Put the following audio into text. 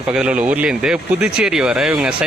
பக்கத்தில் உள்ள ஊர்லேருந்து புதுச்சேரி வர இவங்க.